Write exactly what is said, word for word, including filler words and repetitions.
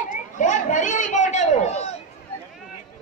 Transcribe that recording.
बहुत भरी हुई बोट है वो।